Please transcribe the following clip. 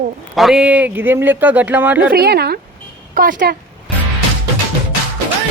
అరే గిదేం లెక్క గట్ల మాట్లాడు? నువ్వు ఫ్రీయేనా? కాస్టా?